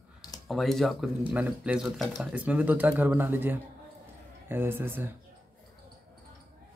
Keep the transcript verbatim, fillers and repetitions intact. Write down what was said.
और वही जो आपको मैंने प्लेस बताया था, इसमें भी दो चार घर बना लीजिए ऐसे ऐसे।